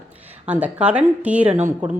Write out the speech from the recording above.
அந்த கடன் தீரணும், குடும்ப.